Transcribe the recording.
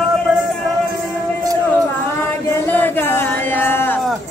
लगाया।